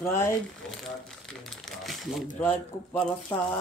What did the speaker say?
Drive. Mag-drive ko para sa